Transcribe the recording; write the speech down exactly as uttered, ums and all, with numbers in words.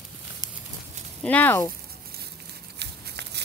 No.